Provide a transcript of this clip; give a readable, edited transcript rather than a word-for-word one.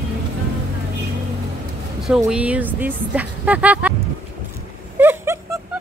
So we use this.